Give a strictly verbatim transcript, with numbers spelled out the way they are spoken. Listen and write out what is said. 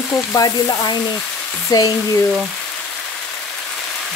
Cook Buddy Laarni saying you.